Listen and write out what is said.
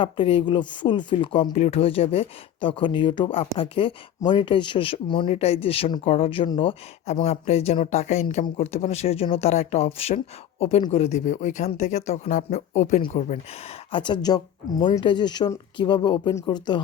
আপনার এইগুলো fulfil complete হয়ে যাবে, তখন ইউটিউব আপনাকে মনিটাইজেশন করার জন্য এবং আপনি যেন টাকা ইনকাম করতে পারেন সেই জন্য তারা একটা অপশন ওপেন করে দিবে। ওইখান থেকে তখন আপনি ওপেন করবেন। আচ্ছা, মনিটাইজেশন কিভাবে ওপেন করতে